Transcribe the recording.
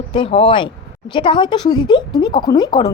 করতে হয়, যেটা হয়তো সুদিদি তুমি কখনোই করো।